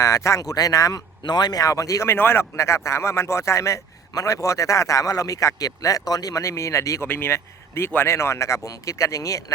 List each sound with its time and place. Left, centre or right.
0.0 s speech: left
1.2 s speech: left
2.0 s speech: left
7.0 s speech: left